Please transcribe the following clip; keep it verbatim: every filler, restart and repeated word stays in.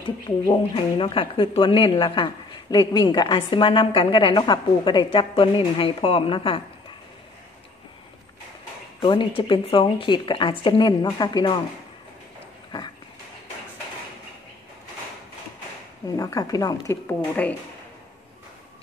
ที่ปูวงให้เนาะค่ะคือตัวเน้นละค่ะเลขวิ่งกับอาจสิมานำกันก็ได้เนาะค่ะปูก็ได้จับตัวเน้นให้พร้อมเนาะค่ะ ตัวนี้จะเป็นสองขีดก็อาจจะเน้นเนาะค่ะพี่น้อง ค่ะ นี่เนาะค่ะพี่น้องที่ปูได้